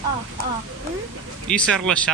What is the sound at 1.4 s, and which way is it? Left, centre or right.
Speech, centre.